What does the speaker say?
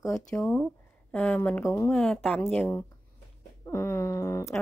Cô chú, mình cũng tạm dừng.